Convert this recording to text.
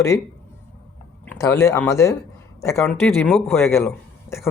করি, তাহলে আমাদের অ্যাকাউন্টটি রিমুভ হয়ে গেল। এখন।